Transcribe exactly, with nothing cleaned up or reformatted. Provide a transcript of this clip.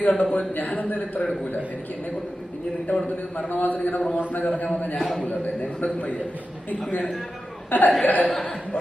കണ്ടപ്പോൾ ഞാൻ എന്തായാലും ഇത്ര എടുക്കൂല. എനിക്ക് എന്നെ കൊണ്ട് ഇനി നിന്റെ പടത്തിൽ മരണമാസത്തിൽ ഇങ്ങനെ പ്രൊമോഷനൊക്കെ ഇറങ്ങാൻ പറഞ്ഞാൽ ഞാൻ ഇറങ്ങൂല കേട്ടോ. എന്നെ കൊണ്ടൊന്നും വയ്യ ഇങ്ങനെ.